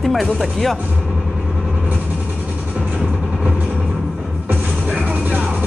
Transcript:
Tem mais outra aqui, ó.